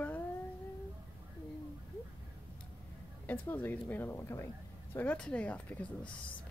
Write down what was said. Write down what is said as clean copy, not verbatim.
And supposedly there's gonna be another one coming. So I got today off because of this.